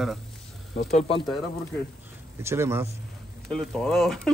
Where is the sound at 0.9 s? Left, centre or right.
Left.